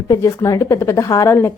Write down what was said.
Prepare చేసుకున్నానండి. పెద్ద పెద్ద హారాలు,